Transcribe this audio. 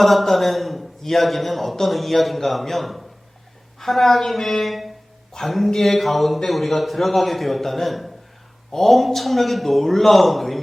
받았다는 이야기는 어떤 이야기인가 하면 하나님의 관계 가운데 우리가 들어가게 되었다는 엄청나게 놀라운 의미.